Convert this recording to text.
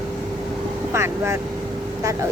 ฝันว่าตัดเอา